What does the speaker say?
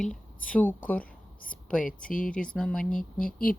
Цукор, спеції різноманітні і